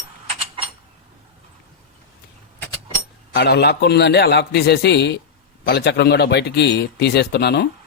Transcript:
ఆడ లాక్ ఉందండి, ఆ లాక్ తీసేసి పళ్ళచక్రం కూడా బయటికి తీసేస్తున్నాను.